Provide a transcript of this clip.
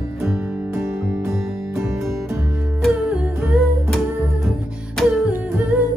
Ooh, ooh, ooh.